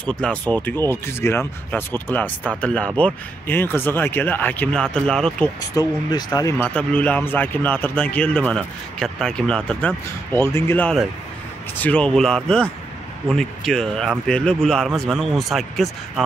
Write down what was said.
Расход lar soatiga 600 gramm расход qiladi. Statorlar bor. Eng qizig'i, akalar, akkumulyatorlari 9 ta 15 talik motobloklarimiz akkumulyatordan keldi mana. Katta akkumulyatordan. Oldingilari kichikroq bo'lardi, 12 amperli, bularimiz mana 18.